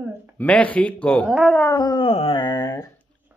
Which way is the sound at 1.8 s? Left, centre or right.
Left.